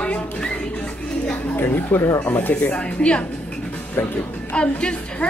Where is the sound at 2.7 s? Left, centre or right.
Left.